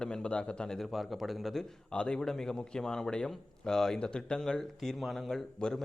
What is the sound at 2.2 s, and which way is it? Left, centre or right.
Speech, centre.